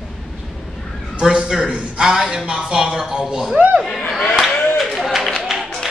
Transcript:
Verse 30, I and my Father are one.